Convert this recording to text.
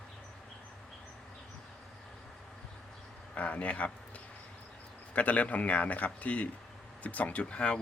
เนี่ยครับ ก็จะเริ่มทำงานนะครับที่ 12.5